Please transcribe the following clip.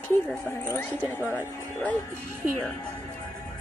She goes behind the door. She's gonna go like right here.